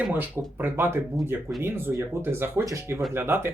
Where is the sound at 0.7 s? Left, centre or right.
Right.